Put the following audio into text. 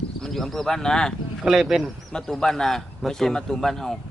มันอยู่อำเภอบ้านนา ก็เลยเป็น มะตูมบ้านนา ไม่ใช่มะตูมบ้านเฮา